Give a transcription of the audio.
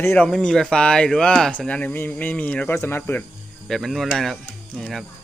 ที่เราไม่มี Wi-Fi หรือว่าสัญญาณไม่มีเราก็สามารถเปิดแบบ manual ได้นะครับนี่นะครับ